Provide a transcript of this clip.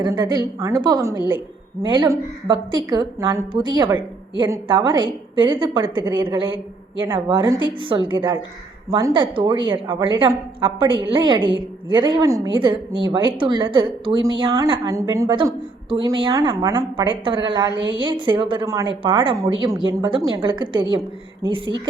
இருந்ததில் அனுபவம் இல்லை. மேலும் பக்திக்கு நான் புதியவள். என் தவறை பெரிதுபடுத்துகிறீர்களே என வருந்தி சொல்கிறாள். வந்த தோழியர் அவளிடம், அப்படி இல்லையடி, இறைவன் மீது நீ வைத்துள்ளது தூய்மையான அன்பென்பதும் தூய்மையான மனம் படைத்தவர்களாலேயே சிவபெருமானை பாட முடியும் என்பதும் எங்களுக்கு தெரியும். நீ சீக்கிரம்.